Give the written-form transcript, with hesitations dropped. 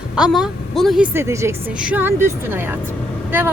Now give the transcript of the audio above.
Ama bunu hissedeceksin. Şu an düzsün hayatım. Devam.